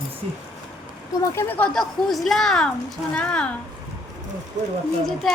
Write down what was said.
তোমাকে আমি কত খুঁজলাম সোনা, নিজে তো।